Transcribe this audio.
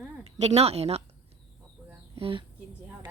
เด็กน้อยอะเนาะ บ่เปลือง กินสิเฮาได